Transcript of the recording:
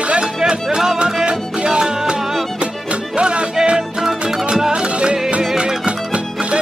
Que se va a Valencia por aquel camino adelante.